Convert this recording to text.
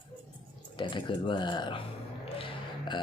แต่ถ้าเกิดว่า